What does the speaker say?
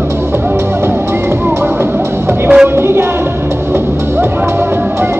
Keep moving. Igen!